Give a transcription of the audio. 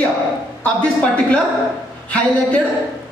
Of this particular highlighted.